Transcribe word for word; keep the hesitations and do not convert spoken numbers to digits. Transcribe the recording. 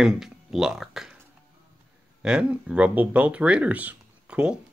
Lock. And Rubblebelt Raiders. Cool.